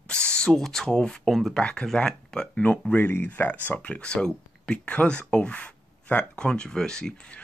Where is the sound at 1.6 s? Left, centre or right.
Centre.